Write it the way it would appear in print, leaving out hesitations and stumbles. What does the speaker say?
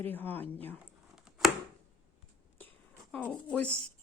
Зберігання. Ось.